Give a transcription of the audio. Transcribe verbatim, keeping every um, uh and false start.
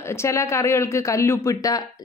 ചില കറികൾക്ക് കല്ലുപ്പിട്ട.